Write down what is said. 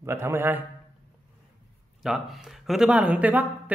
Và tháng 12. Đó. Hướng thứ ba là hướng Tây Bắc. Tây